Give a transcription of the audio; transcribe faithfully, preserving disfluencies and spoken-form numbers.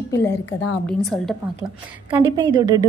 இருக்குதா அப்படின்னு சொல்லிட்டு பார்க்கலாம். கண்டிப்பாக இதோட.